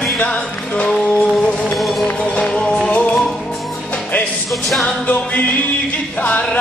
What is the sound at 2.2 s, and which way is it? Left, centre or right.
Music, centre.